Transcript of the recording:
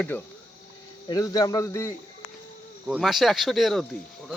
এটা যদি আমরা যদি মাসে 100 টাকারও দিই।